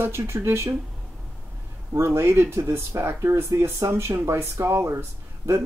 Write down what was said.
Such a tradition? Related to this factor is the assumption by scholars that